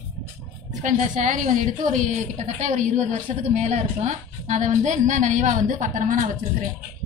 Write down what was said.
இப்போ இந்த சேரீ வந்து எடுத்து ஒரு கிட்டத்தட்ட ஒரு 20 வருஷத்துக்கு மேலே இருக்கும். அதை வந்து இன்னும் நினைவாக வந்து பத்திரமா நான் வச்சுருக்கிறேன்.